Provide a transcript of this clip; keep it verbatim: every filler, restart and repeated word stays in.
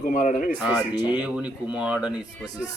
కుమారుడని ఆ విశ్వసించాలి. దేవుని కుమారుడని విశ్వసిస్తే.